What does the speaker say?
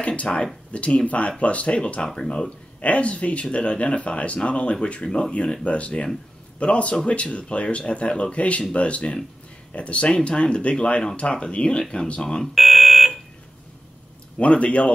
Second type, the Team 5 Plus tabletop remote, adds a feature that identifies not only which remote unit buzzed in, but also which of the players at that location buzzed in. At the same time the big light on top of the unit comes on, one of the yellow